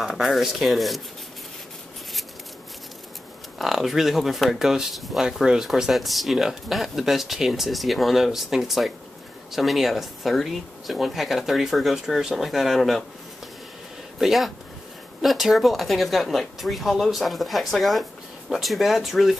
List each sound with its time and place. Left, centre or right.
0.0 s speech: centre
3.5 s speech: centre
14.2 s speech: centre